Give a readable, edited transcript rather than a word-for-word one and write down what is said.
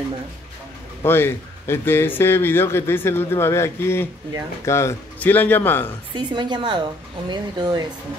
Oye, ese video que te hice la última vez aquí, ¿sí le han llamado? Sí, sí me han llamado, amigos y todo eso.